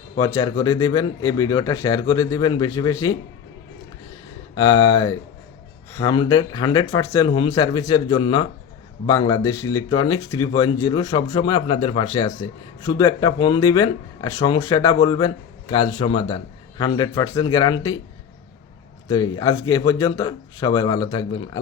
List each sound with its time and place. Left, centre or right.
0.2 s speech: centre
4.5 s speech: centre
19.0 s speech: centre